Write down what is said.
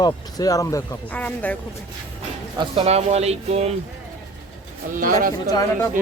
সবচেয়ে আরামদায়ক কাপড়। আরামদায়ক হবে। আসসালামু আলাইকুম। আল্লাহর চায়নাটা।